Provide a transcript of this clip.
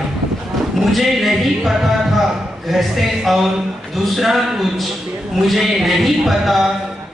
मुझे नहीं पता था घर से और दूसरा कुछ, मुझे नहीं पता।